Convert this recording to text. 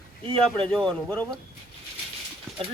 એ આપણે જોવાનું, બરોબર?